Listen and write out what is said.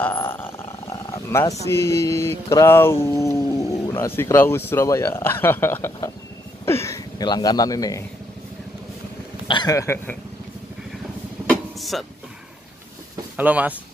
Nasi Krawu Surabaya. Ini langganan ini. Set. Halo Mas.